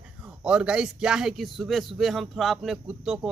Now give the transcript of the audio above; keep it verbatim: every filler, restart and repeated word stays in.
और गाइस क्या है कि सुबह सुबह हम थोड़ा अपने कुत्तों को।